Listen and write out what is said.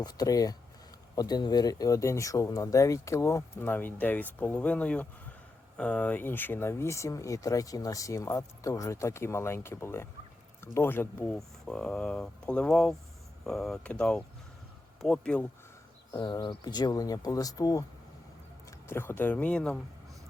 Три. Один йшов на 9 кіло, навіть 9,5, інший на 8 і третій на 7, а то вже такі маленькі були. Догляд був, поливав, кидав попіл, підживлення по листу, триходерміном.